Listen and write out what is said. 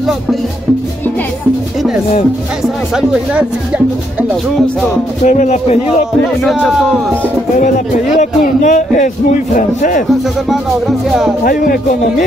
Inés. Inés. Eso, saludos, Inés. Pero el apellido Cournot es muy francés. Gracias, hermano, gracias. Hay un economista.